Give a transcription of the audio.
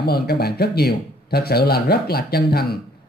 Cảm ơn các bạn rất nhiều, thật sự là rất là chân thành.